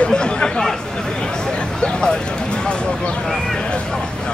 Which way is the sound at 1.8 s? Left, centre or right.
Left.